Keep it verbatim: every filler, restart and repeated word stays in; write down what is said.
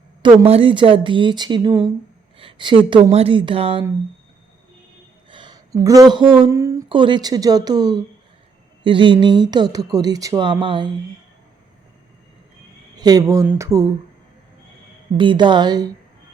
তোমারে যা দিয়েছিনু সে তোমারই দান, গ্রহণ করেছ যত ঋণী তত করেছ আমায়। হে বন্ধু, বিদায়।